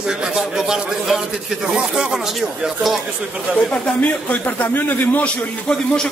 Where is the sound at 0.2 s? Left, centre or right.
Centre.